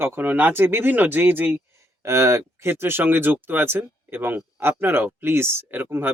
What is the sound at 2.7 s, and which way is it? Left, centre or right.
Speech, right.